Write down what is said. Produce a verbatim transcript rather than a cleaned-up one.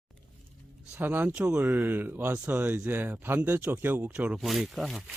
산 안쪽을 와서 이제 반대쪽 계곡 쪽으로 보니까.